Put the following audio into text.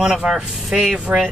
One of our favorite